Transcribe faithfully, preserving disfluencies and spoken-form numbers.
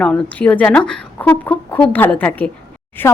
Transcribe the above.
ননদটিও যেন খুব খুব খুব ভালো থাকে।